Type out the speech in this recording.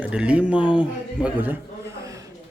Ada limau. Bagus ah.